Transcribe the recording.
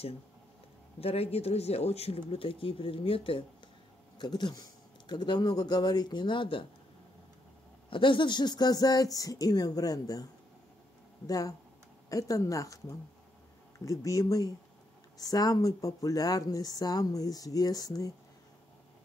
Дорогие друзья, очень люблю такие предметы, когда много говорить не надо, а достаточно сказать имя бренда. Да, это Нахтман, любимый, самый популярный, самый известный.